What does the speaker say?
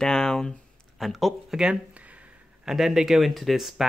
Down and up again. And then they go into this